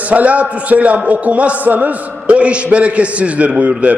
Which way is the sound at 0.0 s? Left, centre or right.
Right.